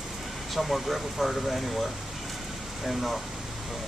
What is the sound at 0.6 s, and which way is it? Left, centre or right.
Speech, centre.